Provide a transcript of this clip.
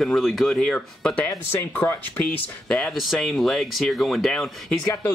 Really good here, but they have the same crotch piece. They have the same legs here going down. He's got those